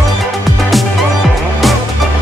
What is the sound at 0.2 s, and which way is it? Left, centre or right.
Music, centre.